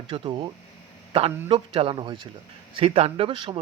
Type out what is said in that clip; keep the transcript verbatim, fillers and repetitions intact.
কার্যত তাণ্ডব চালানো হয়েছিল। সেই তাণ্ডবের সময়।